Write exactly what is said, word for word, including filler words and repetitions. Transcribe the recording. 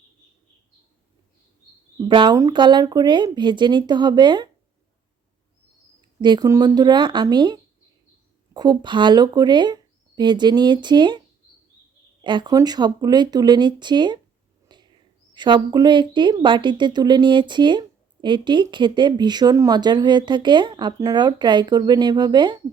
Brown colour করে ভেজে নিতে হবে। দেখুন বন্ধুরা, আমি খুব ভালো করে ভেজে নিয়েছি। এখন সবগুলোই তুলে নিচ্ছি। সবগুলো একটি বাটিতে তুলে নিয়েছি। এটি খেতে ভীষণ মজার হয়ে থাকে, আপনারাও ট্রাই করবেন এভাবে।